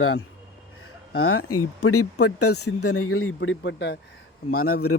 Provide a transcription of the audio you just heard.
இப்படிப்பட்ட சிந்தனைகள், இப்படிப்பட்ட மன.